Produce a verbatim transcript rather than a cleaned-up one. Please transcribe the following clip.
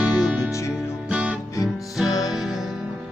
Feel the chill inside.